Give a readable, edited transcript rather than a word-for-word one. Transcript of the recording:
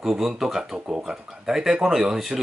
区分とか徳岡とか、大体この4種類。